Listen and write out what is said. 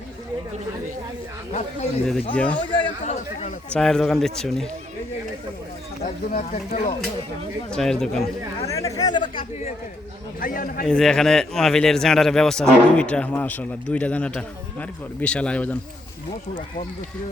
এই যে দিক দিয়ে চায়ের দোকান দিচ্ছে উনি, চায়ের দোকান। এই যে এখানে মাহফিলের জেনারেটরের ব্যবস্থা আছে দুইটা, মাশাআল্লাহ দুইটা জেনারেটর, আরে বিশাল আয়োজন।